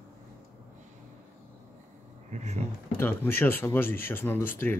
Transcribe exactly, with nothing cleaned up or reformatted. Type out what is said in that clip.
И все. Так, ну сейчас, обожди, сейчас надо стрелять.